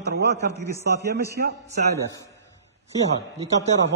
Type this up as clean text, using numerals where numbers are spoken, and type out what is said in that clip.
3، carte grise صافية، ماشية 9000، فيها les capteurs.